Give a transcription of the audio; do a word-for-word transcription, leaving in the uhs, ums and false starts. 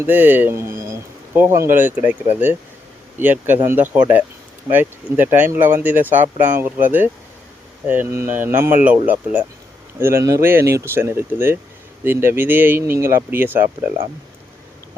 வந்து போகங்களுக்கு கிடைக்கிறது இயற்கை தந்த கொடை, ரைட். இந்த டைமில் வந்து இதை சாப்பிடாம விடுறது நம்மளில் உள்ள பிள்ளை. இதில் நிறைய நியூட்ரிஷன் இருக்குது. இந்த விதையையும் நீங்கள் அப்படியே சாப்பிடலாம்.